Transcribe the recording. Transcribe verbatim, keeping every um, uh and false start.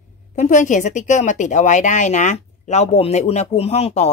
เพื่อนๆเขียนสติกเกอร์มาติดเอาไว้ได้นะ เราบ่มในอุณหภูมิห้องต่อ